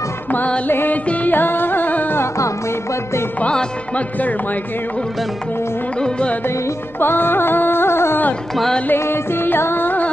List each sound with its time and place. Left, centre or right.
0.7 s carnatic music: left
1.3 s music: left
3.9 s speech: left
5.9 s music: centre
7.0 s carnatic music: left
8.9 s music: left